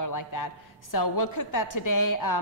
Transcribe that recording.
Like that. So we'll cook that today.